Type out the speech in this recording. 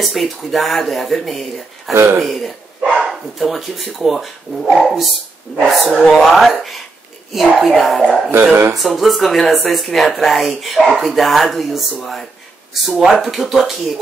Respeito, cuidado, é a vermelha, a vermelha. Então aquilo ficou o suor e o cuidado. Então são duas combinações que me atraem, o cuidado e o suor. Suor porque eu tô aqui.